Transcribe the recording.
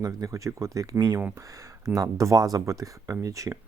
Від них очікувати як мінімум на два забитих м'ячі.